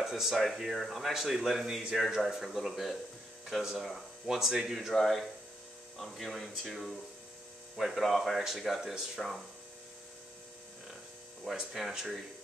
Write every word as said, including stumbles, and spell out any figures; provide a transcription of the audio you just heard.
This side here, I'm actually letting these air dry for a little bit because uh, once they do dry, I'm going to wipe it off. I actually got this from uh, the wife's pantry.